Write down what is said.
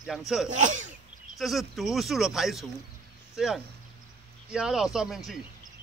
两侧，这是毒素的排除，这样压到上面去。